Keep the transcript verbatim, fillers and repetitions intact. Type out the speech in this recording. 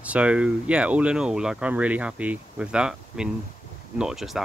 So yeah, all in all, like, I'm really happy with that. I mean, not just that.